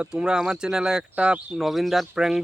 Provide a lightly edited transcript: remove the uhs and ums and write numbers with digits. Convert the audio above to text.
তোমরা আমার চ্যানেলে একটা নবীনদার প্র্যাঙ্ক।